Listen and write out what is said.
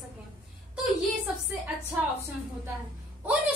सकें। तो ये सबसे अच्छा ऑप्शन होता है। उन।